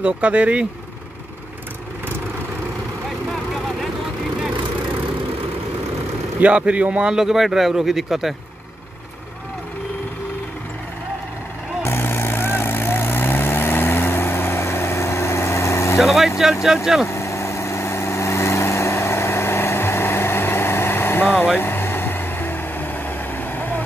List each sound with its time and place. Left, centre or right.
0.0 s a man's voice: centre
6.4 s a man's voice: centre
11.8 s vehicle: left
16.0 s speech: centre
17.1 s vehicle: left